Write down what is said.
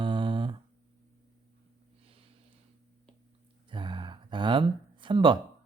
자, 그 다음 3번.